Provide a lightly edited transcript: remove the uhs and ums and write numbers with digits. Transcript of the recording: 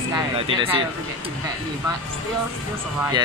I think that's it. Also get hit badly, but still survive.